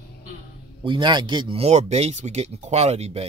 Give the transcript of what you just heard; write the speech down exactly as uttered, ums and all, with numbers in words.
We not getting more bass, we getting quality bass.